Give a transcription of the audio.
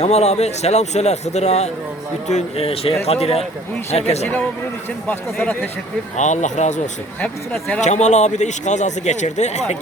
Kemal abi selam söyle Hıdır'a, bütün şeye Kadir'e, Bu işe herkese. vesile olduğun için başta sana teşekkür. Allah razı olsun. Hepsine selam. Kemal abi de iş kazası geçirdi.